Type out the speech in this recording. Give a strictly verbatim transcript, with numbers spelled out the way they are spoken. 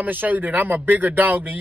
I'm gonna show you that I'm a bigger dog than you.